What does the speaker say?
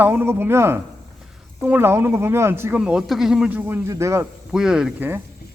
나오는 거 보면, 똥을 나오는 거 보면 지금 어떻게 힘을 주고 있는지 내가 보여요, 이렇게.